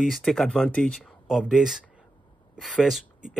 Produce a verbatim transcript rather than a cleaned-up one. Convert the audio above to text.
Please take advantage of this first.